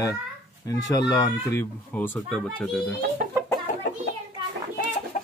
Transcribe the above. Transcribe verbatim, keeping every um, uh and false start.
इंशाल्लाह अनकरीब हो सकता है बच्चे दे दें।